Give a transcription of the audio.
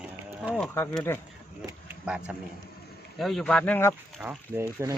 โอ้ครับอยู่ดิ บาทสำเนียง เดี๋ยวอยู่บาทหนึงครับ เอาเหลืออีกตัวหนึง